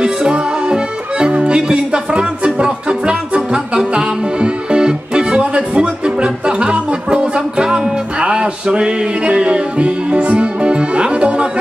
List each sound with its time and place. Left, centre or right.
0.0 s accordion: right
7.3 s music: right